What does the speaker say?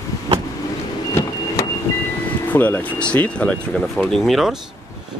Full electric seat, electric and folding mirrors.